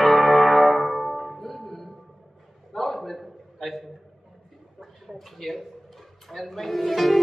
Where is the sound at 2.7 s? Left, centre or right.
Centre.